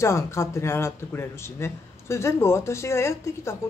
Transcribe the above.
茶碗勝手に洗ってくれるしね。それ全部私がやってきたこ